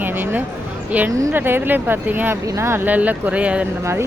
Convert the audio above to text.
நின்று எந்த டயத்துலையும் பார்த்தீங்க அப்படின்னா அல்ல அல்ல குறையாதுன்ற மாதிரி.